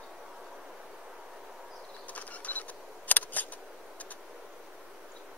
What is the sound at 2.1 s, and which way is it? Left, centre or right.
Camera, left.